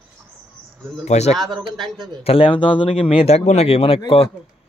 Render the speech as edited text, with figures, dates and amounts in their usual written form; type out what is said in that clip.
পয়সা। আবার ওখানে টানতে হবে। তাহলে আমি তোমার জন্য কি মেয়ে দেখবো নাকি? মানে।